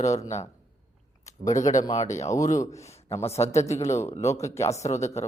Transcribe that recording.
ಅವ್ರನ್ನ ಬಿಡುಗಡೆ ಮಾಡಿ ಅವರು ನಮ್ಮ ಸಂತತಿಗಳು ಲೋಕಕ್ಕೆ ಆಶೀರ್ವಾದಕರ.